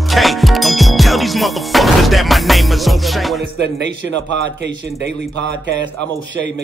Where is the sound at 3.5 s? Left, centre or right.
Right.